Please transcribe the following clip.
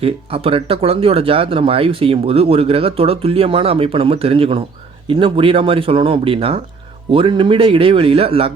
அப்போ ரெட்டை குழந்தையோட ஜாதகத்தை நம்ம ஆய்வு செய்யும்போது ஒரு கிரகத்தோட துல்லியமான அமைப்பை நம்ம தெரிஞ்சுக்கணும். இன்னும் புரிகிற மாதிரி சொல்லணும் அப்படின்னா, ஒரு நிமிட இடைவெளியில்.